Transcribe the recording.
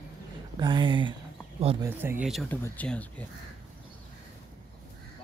गायें और भैंसें, ये छोटे बच्चे हैं उसके।